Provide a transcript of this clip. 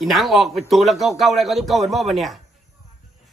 อีหนังออกเป็นตัวละ 99 แล้ว 99 เห็นบ่บัดเนี่ย